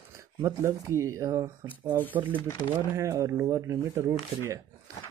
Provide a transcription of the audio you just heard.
मतलब कि upper limit 1 है और लोअर लिमिट √3 है।